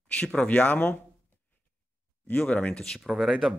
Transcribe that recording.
Ci proviamo. Io veramente ci proverei davvero.